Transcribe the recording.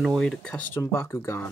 Custom Bakugan.